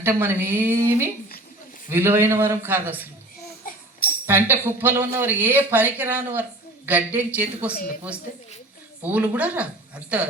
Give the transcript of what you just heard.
అంటే మనమేమి విలువైన వారం కాదు అసలు. పెంట కుప్పలు ఉన్నవారు, ఏ పనికి రాని వారు. గడ్డేం చేతికి వస్తుంది కోస్తే పువ్వులు కూడా రావు. అంత.